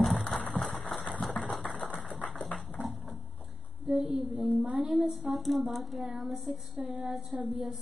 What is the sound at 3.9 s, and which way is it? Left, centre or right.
Speech, centre.